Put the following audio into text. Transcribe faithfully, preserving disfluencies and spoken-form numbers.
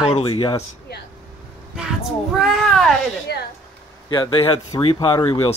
Totally, yes. Yeah. That's oh. rad. Yeah. Yeah, they had three pottery wheels.